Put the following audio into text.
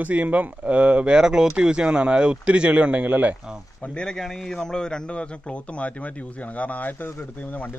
Use ചെയ്യുമ്പം വേറെ cloth use ചെയ്യണമെന്നാണ്, അതായത് ഒത്തിരി ചെളി ഉണ്ടെങ്കിൽ അല്ലേ? വണ്ടിയിലൊക്കെ ആണെങ്കിൽ നമ്മൾ 2 പ്രാവശ്യം ക്ലോത്ത് മാറ്റി മാറ്റി യൂസ് ചെയ്യണം. കാരണം ആദ്യത്തെ എടുത്ത് കഴിയുമ്പോൾ വണ്ടി.